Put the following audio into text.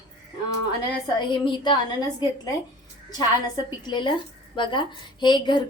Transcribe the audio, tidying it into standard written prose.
अननस, हे मी इथं अननस घेतलंय, छान असं पिकलेलं. बघा, हे घर.